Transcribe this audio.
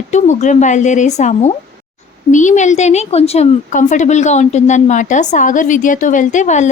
ముగ్గురం బయలుదేరేసాము. మేము వెళ్తేనే కొంచెం కంఫర్టబుల్గా ఉంటుందన్నమాట. సాగర్ విద్యతో వెళ్తే వాళ్ళ